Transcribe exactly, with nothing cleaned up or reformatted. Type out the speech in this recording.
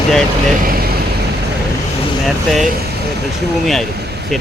പഞ്ചായത്തിലെ നേരത്തെ കൃഷിഭൂമിയായിരുന്നു.